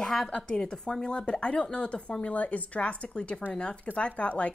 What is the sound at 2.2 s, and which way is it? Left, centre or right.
A woman's voice, left.